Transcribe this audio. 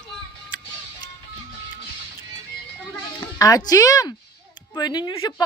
Achim! Pwede niyo siya.